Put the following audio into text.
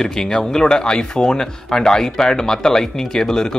இருக்கீங்க, உங்களோட iPhone and iPad மற்ற லைட்னிங் கேபிள்.